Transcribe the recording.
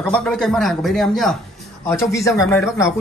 Các bác đến với kênh bán hàng của bên em nhá. Ở trong video ngày hôm nay bác nào có